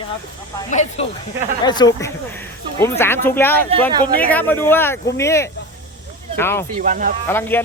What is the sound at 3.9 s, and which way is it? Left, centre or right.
Speech, centre.